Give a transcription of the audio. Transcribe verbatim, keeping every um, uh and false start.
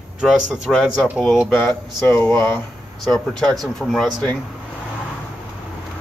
Dress the threads up a little bit so, uh, so it protects them from rusting.